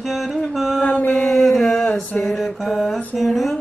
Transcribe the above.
मेरा सिर का।